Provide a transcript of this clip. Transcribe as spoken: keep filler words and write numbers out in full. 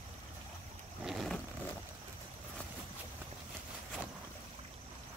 (no speech)